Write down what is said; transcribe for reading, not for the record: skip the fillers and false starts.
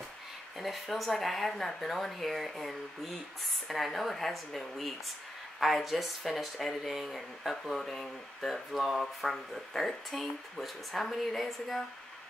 And it feels like I have not been on here in weeks, and I know it hasn't been weeks. I just finished editing and uploading the vlog from the 13th, which was how many days ago?